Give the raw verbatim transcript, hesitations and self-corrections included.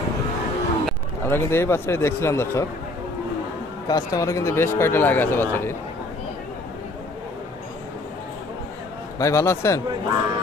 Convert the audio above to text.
আমরা কিন্তু এই বাচ্চাটি দেখছিলাম দর্শক, কাস্টমারও কিন্তু বেশ কয়টা লাগে আছে বাচ্চাটির। ভাই ভালো আছেন?